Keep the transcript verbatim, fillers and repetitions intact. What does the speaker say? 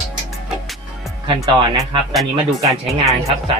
ขั้นตอนนะครับ ตอนนี้มาดูการใช้งานครับสา